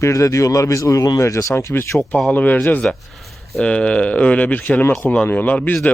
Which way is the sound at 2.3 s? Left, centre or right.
Left.